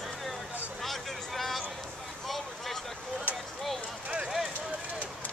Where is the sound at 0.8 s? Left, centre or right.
Centre.